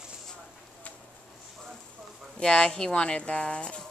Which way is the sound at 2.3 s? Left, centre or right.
Centre.